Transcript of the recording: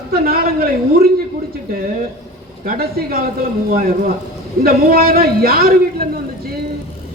ரத்த நாளங்களை உறிஞ்சி குடிச்சிட்டு கடைசி காலத்துல 3000 ரூபாய். இந்த 3000 ரூபாய் யார் வீட்டுல இருந்து வந்துச்சு?